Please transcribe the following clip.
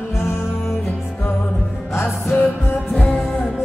It's gone. I served my time.